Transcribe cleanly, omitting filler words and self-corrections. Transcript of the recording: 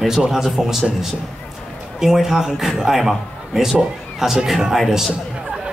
没错，他是丰盛的神。因为他很可爱吗？没错，他是可爱的神。